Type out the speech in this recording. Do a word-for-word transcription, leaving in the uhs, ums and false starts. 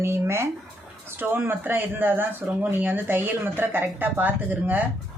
Stone மாத்திரம் இருந்தால் தான் சுருங்கும். நீங்கள் வந்து தையல் மாத்திரம் கரெக்டாக பார்த்துக்கிறங்க.